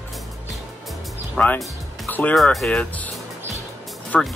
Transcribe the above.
Right? Clear our heads.